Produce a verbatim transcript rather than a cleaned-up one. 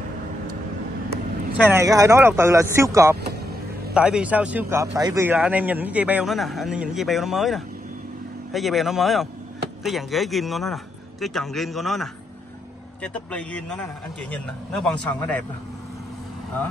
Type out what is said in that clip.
Xe này có thể nói là từ là siêu cọp. Tại vì sao siêu cọp? Tại vì là anh em nhìn cái dây beo nó nè, anh em nhìn cái dây beo nó mới nè, thấy dây beo nó mới không? Cái dàn ghế zin của nó nè, cái trần zin của nó nè, cái túp ly zin nó nè, anh chị nhìn nè, nó vân sần nó đẹp nè. Đó.